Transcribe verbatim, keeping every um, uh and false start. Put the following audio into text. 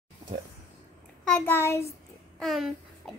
Hi guys, um,